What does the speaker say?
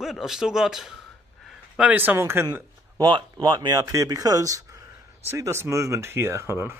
Good, I've still got, maybe someone can light me up here, because see this movement here, hold on.